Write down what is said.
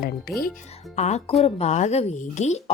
అంటే ఆకుకూర బాగా వేగి.